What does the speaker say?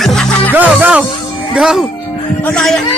Go, go! Go! Ano kaya?